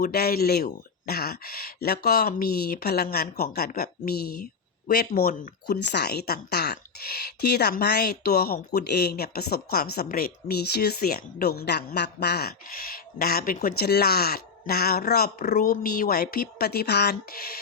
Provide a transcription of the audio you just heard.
ได้เร็วนะคะแล้วก็มีพลังงานของการแบบมีเวทมนต์คุณไสยต่างๆ ที่ทำให้ตัวของคุณเองเนี่ยประสบความสำเร็จมีชื่อเสียงโด่งดังมากๆนะคะเป็นคนฉลาดนะคะรอบรู้มีไหวพริบปฏิภาณ